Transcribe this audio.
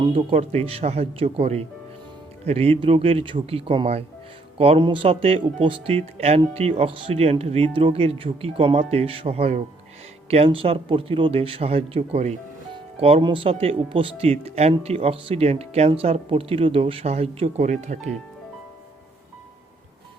বন্ধ করতে সাহায্য করে। হৃদরোগের ঝুঁকি কমায়। করমচাতে উপস্থিত অ্যান্টিঅক্সিডেন্ট হৃদরোগের ঝুঁকি কমাতে সহায়ক। ক্যান্সার প্রতিরোধে সাহায্য করে। করমচাতে উপস্থিত অ্যান্টিঅক্সিডেন্ট ক্যান্সার প্রতিরোধেও সাহায্য করে থাকে।